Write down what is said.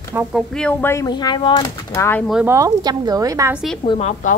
Một cục Ryobi 12V. Rồi 14 150 bao ship 11 cục.